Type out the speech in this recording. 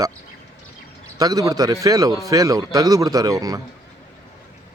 ತೆಗೆದು ಬಿಡ್ತಾರೆ. ಫೇಲ್ ಅವ್ರು, ಫೇಲ್ ಅವ್ರು, ತೆಗೆದು ಬಿಡ್ತಾರೆ ಅವ್ರನ್ನ.